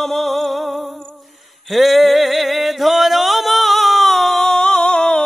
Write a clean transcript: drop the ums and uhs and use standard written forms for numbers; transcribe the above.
হে ধরম।